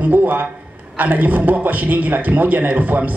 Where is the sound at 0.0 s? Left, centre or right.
Right.